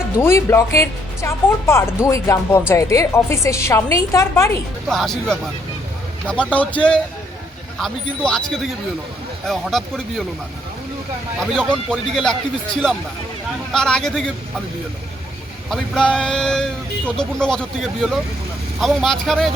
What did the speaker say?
2 ব্লকের চাপড়পাড় 2 গ্রাম পঞ্চায়েতের অফিসের সামনেই তার বাড়ি। তো হাসির ব্যাপার। ব্যাপারটা হচ্ছে, আমি কিন্তু আজকে থেকে বিএলও না, হঠাৎ করে বিএলও না। আমি যখন পলিটিক্যাল অ্যাক্টিভিস্ট ছিলাম না, তার আগে থেকে আমি বিএলও। আমি প্রায় 14-15 বছর থেকে বিএলও এবং মাঝখানে।